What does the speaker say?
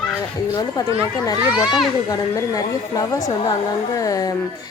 இதில் வந்து பார்த்திங்கனாக்கா நிறைய பொட்டானிக்கல் கார்டன் மாதிரி நிறைய ஃப்ளவர்ஸ் வந்து அங்கங்கே.